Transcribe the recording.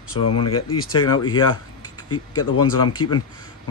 So I'm going to get these taken out of here, get the ones that I'm keeping.